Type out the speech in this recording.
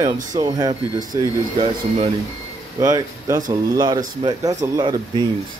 I am so happy to save this guy some money, right? That's a lot of smack. That's a lot of beans.